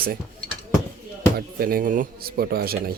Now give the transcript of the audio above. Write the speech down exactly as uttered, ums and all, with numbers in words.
But ফ্যানে কোনো স্পটও আসে নাই।